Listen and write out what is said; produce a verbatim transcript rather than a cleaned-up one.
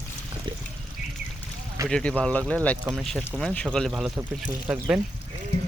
ভিডিওটি ভালো লাগলে like, comment, share করবেন। সকলে ভালো থাকবেন, সুস্থ থাকবেন।